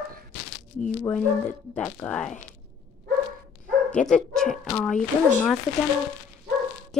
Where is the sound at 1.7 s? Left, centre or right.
Centre.